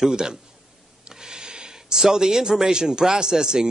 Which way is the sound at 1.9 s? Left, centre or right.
Centre.